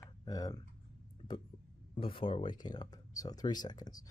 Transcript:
before waking up. So 3 seconds.